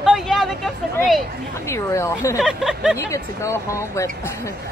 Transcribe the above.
Oh yeah, the gifts are great. I'll be real. When you get to go home with